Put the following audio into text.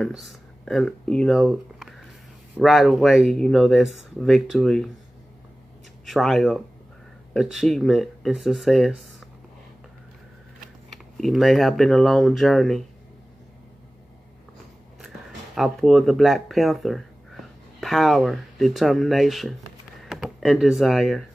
And, you know, right away, you know, that's victory, triumph, achievement, and success. It may have been a long journey. I pulled the Black Panther, power, determination, and desire.